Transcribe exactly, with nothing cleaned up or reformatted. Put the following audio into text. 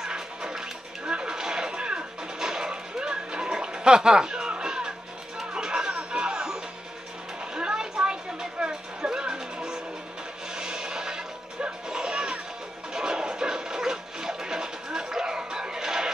Haha! Might I deliver the blues?